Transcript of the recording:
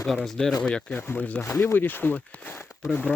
Зараз дерево, яке ми взагалі вирішили прибрати.